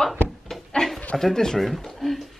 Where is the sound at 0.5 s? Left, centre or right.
Centre.